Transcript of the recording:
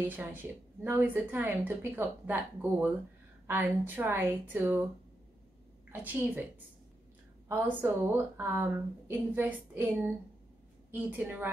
Relationship. Now is the time to pick up that goal and try to achieve it. Also, invest in eating right.